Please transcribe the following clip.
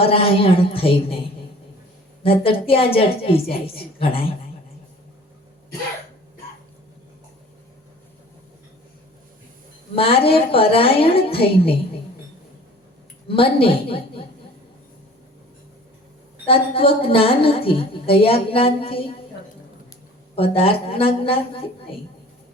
પરાયણ થઈને, નતર ત્યાં જ અટકી જાય છે ઘણાય. મારે પરાયણ થઈને મને તત્વ જ્ઞાનથી, કયા જ્ઞાનથી? પદાર્થના જ્ઞાનથી નહીં.